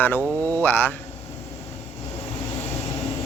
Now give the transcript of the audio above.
Anu ah.